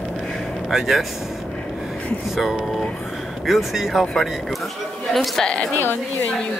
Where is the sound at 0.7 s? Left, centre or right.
Centre.